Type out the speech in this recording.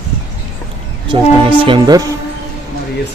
चलते हैं इसके अंदर।